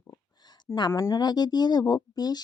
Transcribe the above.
নামানোর আগে দিয়ে দেবো বেশ।